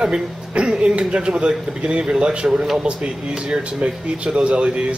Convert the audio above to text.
I mean, in conjunction with like the beginning of your lecture, wouldn't it almost be easier to make each of those LEDs